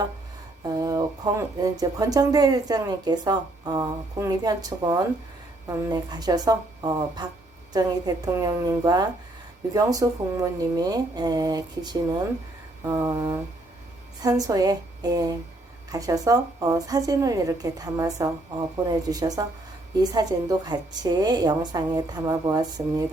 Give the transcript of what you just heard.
이제 권창대 회장님께서 국립현충원에 가셔서 박정희 대통령님과 육영수 국무님이 계시는 산소에 가셔서 사진을 이렇게 담아서 보내주셔서 이 사진도 같이 영상에 담아 보았습니다.